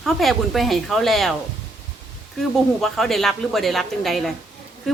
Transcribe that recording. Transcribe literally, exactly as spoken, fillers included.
เฮาแผ่บุญไปให้เขาแล้ว คือบ่ฮู้ว่าเขาได้รับหรือบ่ได้รับจังใดแหละ